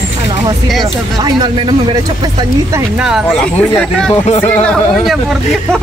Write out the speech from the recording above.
Ah, no, sí, pero, ay, no, al menos me hubiera hecho pestañitas y nada. O las uñas, dijo. Sí, las uñas, por Dios.